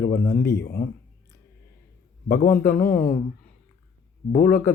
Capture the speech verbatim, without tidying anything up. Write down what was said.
ನಂದಿಯು ಭಗವಂತನು ಭೂಲೋಕ.